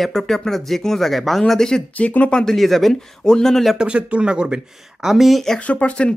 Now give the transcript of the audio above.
ল্যাপটপটি আপনারা যে কোনো জায়গায় বাংলাদেশের যে কোনো প্রান্তে নিয়ে যাবেন, অন্যান্য ল্যাপটপের সাথে তুলনা করবেন, আমি 100%